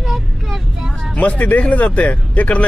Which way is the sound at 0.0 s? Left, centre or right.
Centre.